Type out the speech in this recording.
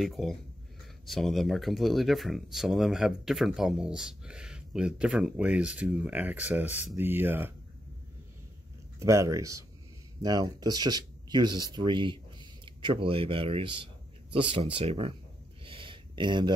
Equal. Some of them are completely different. Some of them have different pommels with different ways to access the batteries. Now, this just uses 3 AAA batteries. It's a Stuntsaber. And